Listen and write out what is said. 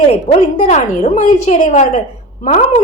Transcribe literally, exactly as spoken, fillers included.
போல் இந்த ராணியரும் மகிழ்ச்சி அடைவார்கள். மாமுனி.